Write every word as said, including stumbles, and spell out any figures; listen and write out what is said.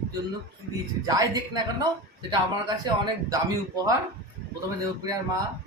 জন্য কি দিয়েছে, যাই দেখ না কেন সেটা আমার কাছে অনেক দামি উপহার। প্রথমে দেবপ্রিয়ার মা।